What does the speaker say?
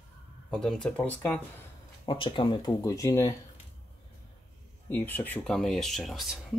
Od MC Polska. Odczekamy pół godziny i przepsiukamy jeszcze raz.